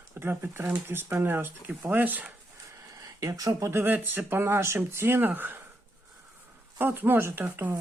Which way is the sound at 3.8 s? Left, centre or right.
Right.